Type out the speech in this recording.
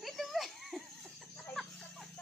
Ito ba?